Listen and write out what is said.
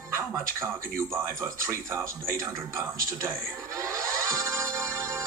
How much car can you buy for £3,800 today?